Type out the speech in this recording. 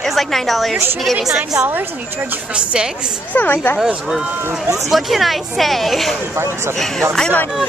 It was like $9. He gave me $6. $9 and he charged you for $6? Something like that. What can I say? I'm on.